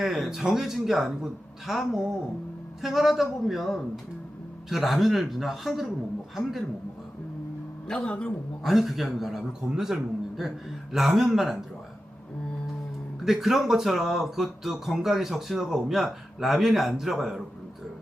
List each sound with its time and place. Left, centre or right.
0.0 s speech: centre
7.9 s speech: centre
8.6 s speech: centre
13.2 s speech: centre